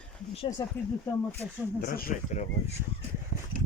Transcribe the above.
Зараз я піду там оте, що на Дрожжей треба.